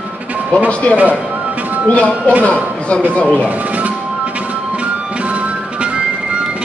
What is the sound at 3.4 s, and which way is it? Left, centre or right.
Speech, right.